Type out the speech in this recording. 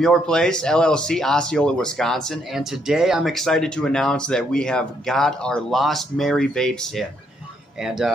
Your Place, LLC, Osceola, Wisconsin. And today I'm excited to announce that we have got our Lost Mary vapes in. And